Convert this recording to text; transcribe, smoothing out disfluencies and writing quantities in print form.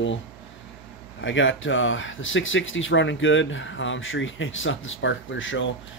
I got the 660s running good. I'm sure you guys saw the sparkler show.